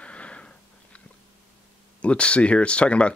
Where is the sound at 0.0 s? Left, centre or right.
Left.